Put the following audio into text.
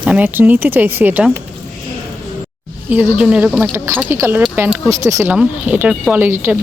আমি একটা নিতে চাইছি এটা। ইজাদের জন্য এরকম একটা খাকি কালারের প্যান্ট খুঁজতেছিলাম, এটার কোয়ালিটিটা।